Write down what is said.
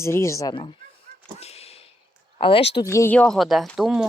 Зрізано. Але ж тут є ягода, тому.